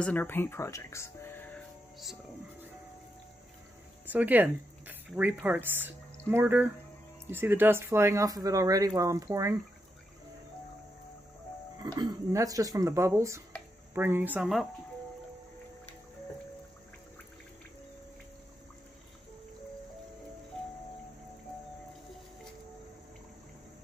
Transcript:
In her paint projects. So again, 3 parts mortar. You see the dust flying off of it already while I'm pouring. And that's just from the bubbles, bringing some up.